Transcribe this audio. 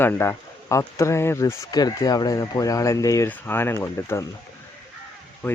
കണ്ട അത്രയും റിസ്ക് എടുത്ത് അവിടെ നിന്നപ്പോൾ ഒരാളെന്റെ ഈ ഒരു സാധനം കൊണ്ട് തന്നു.